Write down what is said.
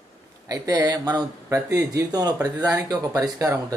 అయితే మనం ప్రతి జీవితంలో ప్రతిదానికి ఒక పరిష్కారం ఉంటుంది.